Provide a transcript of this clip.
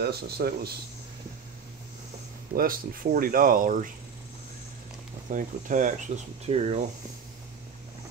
I said it was less than $40, I think, with tax, this material.